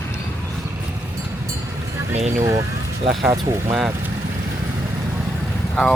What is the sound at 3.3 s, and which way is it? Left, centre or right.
Speech, right.